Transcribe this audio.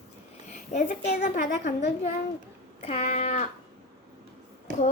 예수께서 바다 건너편.